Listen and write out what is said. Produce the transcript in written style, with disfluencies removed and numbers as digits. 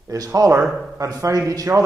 is holler and find each other.